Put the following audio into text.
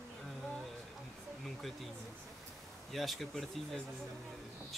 nunca tinha. E acho que a partilha de